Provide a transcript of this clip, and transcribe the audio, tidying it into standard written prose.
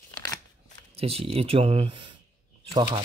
这是一种刷卡。